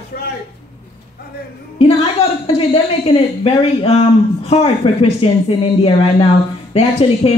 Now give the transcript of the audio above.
You know, I go to country, they're making it very hard for Christians in India right now. They actually came.